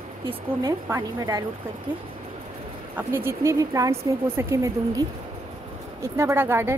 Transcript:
तो इसको मैं पानी में डाइल्यूट करके अपने जितने भी प्लांट्स में हो सके मैं दूंगी। इतना बड़ा गार्डन।